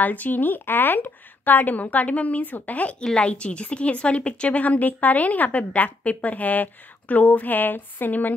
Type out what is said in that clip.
दालचीनी and cardamom. Cardamom means होता है इलायची, जैसे कि इस वाली पिक्चर में हम देख पा रहे हैं ना, यहाँ पे ब्लैक पेपर है, क्लोव है, सिनेमन।